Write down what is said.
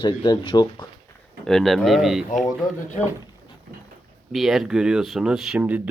Gerçekten çok önemli bir Havada da çek. Bir yer görüyorsunuz. Şimdi.